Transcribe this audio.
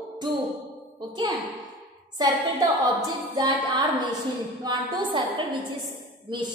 2. Okay. Circle the objects that are machine. You want to circle which is machine.